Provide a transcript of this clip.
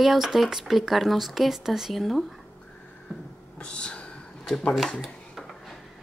¿Podría usted explicarnos qué está haciendo? Pues, ¿qué parece?